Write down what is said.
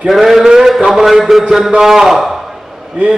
ಕೆರೆಯಲ್ಲಿ ಕಮಲ ಇದ್ರೆ ಚಂದ. ಈ.